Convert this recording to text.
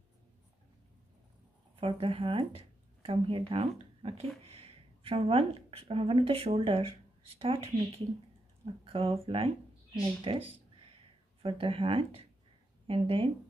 For the hand, come here down. Okay, from one of the shoulder, start making a curved line like this for the hand, and then